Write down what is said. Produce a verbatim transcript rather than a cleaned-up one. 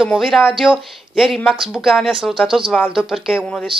Muovi Radio, ieri Max Bugani ha salutato Osvaldo perché è uno dei